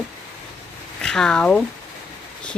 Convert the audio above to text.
ขาว